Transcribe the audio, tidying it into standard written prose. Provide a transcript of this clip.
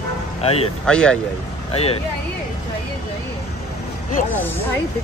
आइए आइए आइए आइए आइए। आइए, जाइए जाइए।